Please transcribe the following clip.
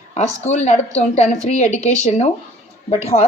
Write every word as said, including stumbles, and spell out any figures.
ఆ స్కూల్ నడుపుతూ ఉంటాను, free education. But.